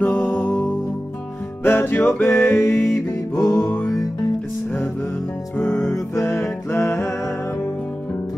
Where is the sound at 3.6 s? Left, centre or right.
Centre.